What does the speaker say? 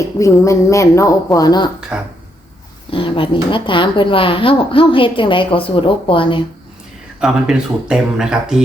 วิ่งแม่นๆเนาะโอปอเนาะ ครับ บัดนี้มาถามเพิ่นว่าเฮาเฮ็ดจังไดก็สูตรโอปอเนี่ย มันเป็นสูตรเต็มนะครับที่